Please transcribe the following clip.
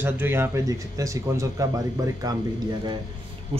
साथ जो यहाँ पे देख सकते हैं सीक्वेंस वर्क का बारीक बारीक काम भी दिया गया है।